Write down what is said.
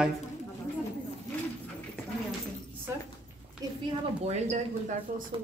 Sir, if we have a boiled egg, will that also